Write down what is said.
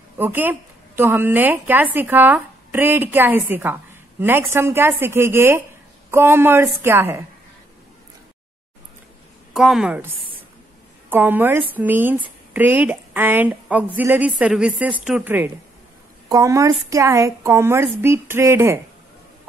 Okay, तो हमने क्या सीखा? ट्रेड क्या है सीखा। नेक्स्ट हम क्या सीखेंगे? कॉमर्स क्या है। Commerce means trade and auxiliary services to trade. Commerce क्या है? कॉमर्स भी ट्रेड है।